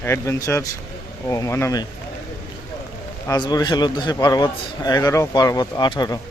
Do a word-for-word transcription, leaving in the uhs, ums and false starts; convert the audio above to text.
Adventure ও মানামি। আজ বরিশাল উদ্দেশ্যে পারাবত এগারো, পারাবত আঠারো।